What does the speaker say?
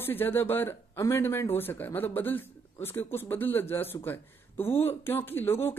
से ज्यादा बार अमेंडमेंट हो सका है, मतलब उसके कुछ बदल जा चुका है। तो वो क्योंकि लोगों के।